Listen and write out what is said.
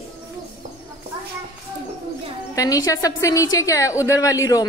तनीषा सबसे नीचे क्या है उधर वाली रो?